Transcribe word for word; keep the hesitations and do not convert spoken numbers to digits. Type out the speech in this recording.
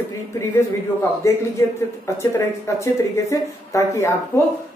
Previous video को आप देख लीजिए अच्छे तरह अच्छे तरीके से, ताकि आपको।